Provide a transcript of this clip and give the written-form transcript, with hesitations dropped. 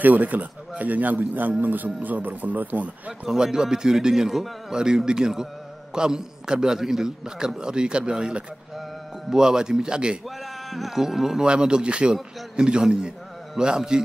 Xéewal rek la, xëy na ñaan gu nangu sunu borom, kon loolu rek moom la. Kon waa biti réew dégg ngeen ko, waa réew dégg ngeen ko, ku am carburant bi indil, ndax oto yi carburant yi lakk bu waabaa ci mu ci àggee, ku lu waaye mën toog ci xéewal indi jox nit ñi, lu waaye am ci.